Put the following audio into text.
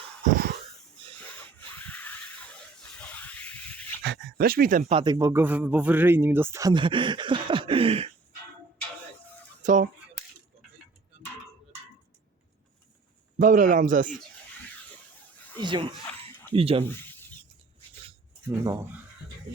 Weź mi ten patyk, bo w ryj nim dostanę. Co? Dobra, Ramzes. Idziemy. Idziemy. No.